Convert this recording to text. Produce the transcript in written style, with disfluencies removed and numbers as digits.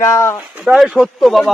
না, এটাই সত্য বাবা।